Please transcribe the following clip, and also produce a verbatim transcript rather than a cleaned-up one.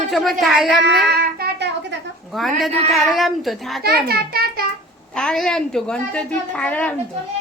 সময় থাকলাম না। টাটা, ওকে দেখো। ঘন্টা দুই থাকলাম তো, থাকলাম। Tata tata. থাকলাম তো, ঘন্টা দুই থাকলাম তো।